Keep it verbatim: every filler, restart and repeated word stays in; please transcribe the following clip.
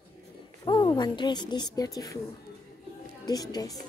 Oh, one dress, this beautiful. This dress.